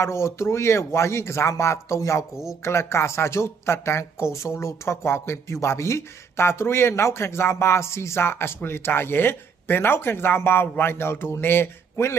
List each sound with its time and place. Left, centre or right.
0.0 s speech: left